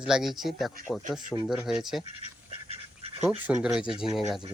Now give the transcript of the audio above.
লাগিয়েছি, দেখো কত সুন্দর হয়েছে, খুব সুন্দর হয়েছে ঝিঙে গাছগুলো।